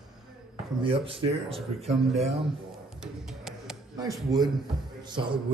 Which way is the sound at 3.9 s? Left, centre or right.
Centre.